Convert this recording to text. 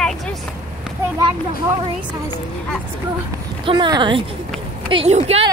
I just play back the whole recess at school. Come on. You got.